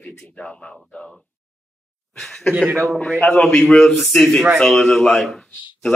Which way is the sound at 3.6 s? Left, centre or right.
Centre.